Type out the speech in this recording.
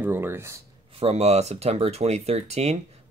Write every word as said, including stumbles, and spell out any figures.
Rulers from uh, September twenty thirteen.